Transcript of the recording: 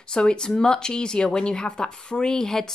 So it's much easier when you have that free head.